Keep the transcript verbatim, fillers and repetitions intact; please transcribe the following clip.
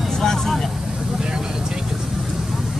Swansea. They're gonna take it.